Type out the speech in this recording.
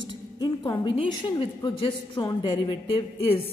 In combination with progesterone derivative is.